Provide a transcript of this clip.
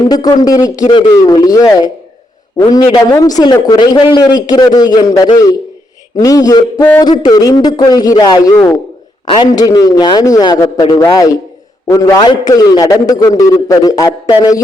கொண்டிருக்கிறதே ஒழிய உன்னிடமும் சில குறைகள் இருக்கிறது என்பதை நீ எப்போது தெரிந்து கொள்கிறாயோ அன்று நீ ஞானியாகப்படுவாய். உன் வாழ்க்கையில் நடந்து கொண்டிருப்பது அத்தனையும்.